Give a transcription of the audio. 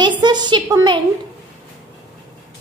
This shipment.